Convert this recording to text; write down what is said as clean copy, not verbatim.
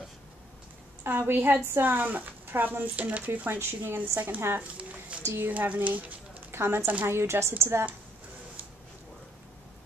We had some problems in the three-point shooting in the second half. Do you have any comments on how you adjusted to that?